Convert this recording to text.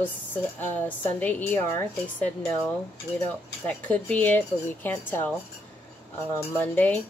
Was Sunday ER. They said no, we don't, that could be it, but we can't tell. Monday,